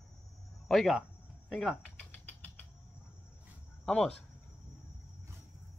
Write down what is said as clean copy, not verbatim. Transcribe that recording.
Oiga, venga. Vamos.